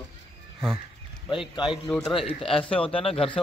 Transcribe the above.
हाँ भाई काइट लूट रहे ऐसे होते हैं ना, घर से।